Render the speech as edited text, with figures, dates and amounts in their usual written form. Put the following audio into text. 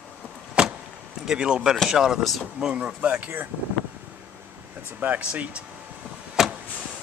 I'll give you a little better shot of this moonroof back here. That's the back seat.